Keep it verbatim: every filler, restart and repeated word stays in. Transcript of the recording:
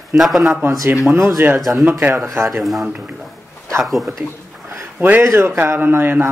नाप नाप चाहिँ मनुज्या जन्म कायो रखा देउ न दुल ठाकुपति। वे जो कारण।